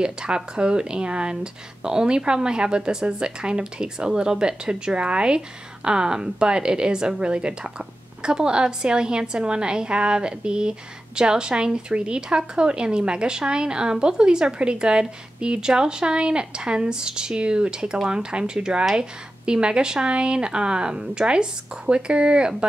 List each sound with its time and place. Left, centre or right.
0.0 s a woman's voice: right